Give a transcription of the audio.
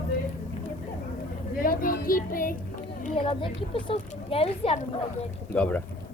Lody Ekipy. Nie, lody Ekipy są. Ja już zjadłem lody Ekipy. Dobra.